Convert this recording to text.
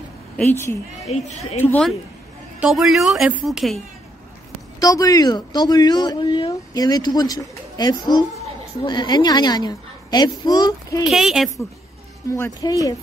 H. H. 두 번. W F K W W. W. 얘 왜 두 번 쳐? F. 두 번. 아니야, 아니야, 아니야. F K F. 뭔가 K F.